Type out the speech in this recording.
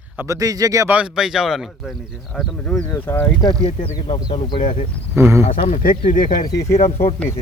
આ બધી જગ્યા ભાવેશભાઈ ચાવડાની. ભાઈની છે. આ તમે જોઈ રહ્યો છો, આ હિટાચી અત્યારે કેટલા ચાલુ પડ્યા છે. આ સામે ફેક્ટરી દેખાય છે, એ શ્રીરામ શોર્ટની છે.